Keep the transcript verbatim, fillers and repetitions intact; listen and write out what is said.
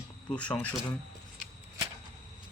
Proof সংশোধন।